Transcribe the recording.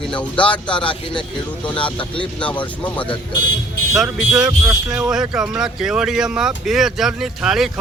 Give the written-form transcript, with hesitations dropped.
ઉદારતા રાખીને ખેડૂતોને આ તકલીફના વર્ષમાં મદદ કરે. સર, બીજો એક પ્રશ્ન એવો છે કે હમણાં કેવડિયામાં 2000ની થાળી.